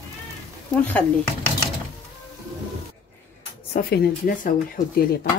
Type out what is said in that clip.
ونخليه. صافي هنا البنات ها هو الحوت ديالي طاب.